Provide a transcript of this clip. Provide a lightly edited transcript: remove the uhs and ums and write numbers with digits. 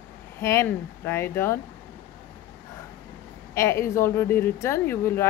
Hen. Write down. A is already written. You will write.